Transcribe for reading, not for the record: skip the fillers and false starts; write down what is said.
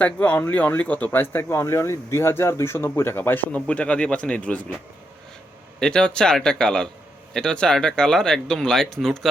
থাকবে only only কত price থাকবে? অনলি অনলি 2290 টাকা, 2290 টাকা দিয়ে পাচ্ছেন এই ড্রেসগুলো। এটা হচ্ছে আরেকটা কালার, এটা হচ্ছে আরেকটা কালার, একদম লাইট নুট।